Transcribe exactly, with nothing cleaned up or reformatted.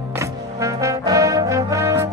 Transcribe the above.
(no speech)